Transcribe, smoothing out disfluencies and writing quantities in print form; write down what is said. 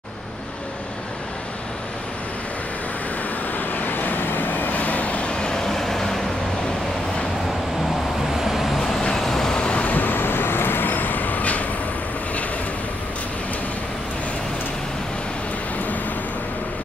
(no speech)